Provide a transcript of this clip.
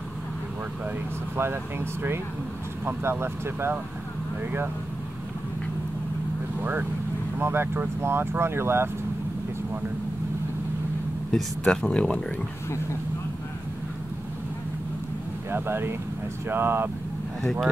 Good work, buddy. So fly that thing straight and just pump that left tip out. There you go. Good work. Come on back towards launch. We're on your left, in case you're wondering. He's definitely wondering. Yeah, buddy. Nice job. Nice Heck work.